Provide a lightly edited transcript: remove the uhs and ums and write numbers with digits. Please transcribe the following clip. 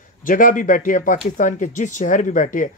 जगह भी बैठे हैं, पाकिस्तान के जिस शहर भी बैठे हैं।